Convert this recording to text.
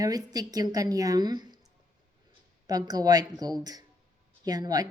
Very thick yung kanyang pagka white gold. Yan, white.